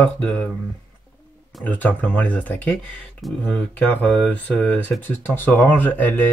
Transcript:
De simplement les attaquer, car cette substance orange, elle